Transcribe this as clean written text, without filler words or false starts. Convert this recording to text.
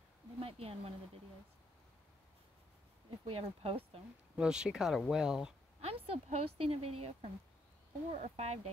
They might be on one of the videos. If we ever post them. Well, she caught a whale. I'm still posting a video from 4 or 5 days.